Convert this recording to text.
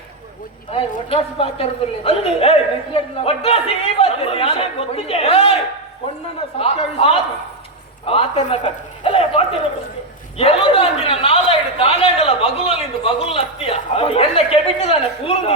ಒಟ್ರಾಸಿ ಪಾತಿರದಿಲ್ಲ. ಅಂದು. ಏಯ್, ಒಟ್ರಾಸಿ ಈ ಬಾತೆ ಯಾನೇ ಗೊತ್ತಿದೆ. ಏಯ್! ಪೊಣ್ಣನ ಸತ್ಯ ವಿಷಯ. ಪಾತೆರ್ನ ಕಟ್. ಎಲ್ಲ ಪಾತ್ರ. ಎಲ್ಲುದಾಂತಿನ ನಾಲಾಯ್ಡು ದಾನಾಂಡಲ ಬಗುಲಲ್ಲಿಂದು ಬಗುಲ್ ಅತ್ತಿಯ ಎನ್ನ ಕೆಬಿಟ್ಟದಾನೆ ಪೂರ್ಣ.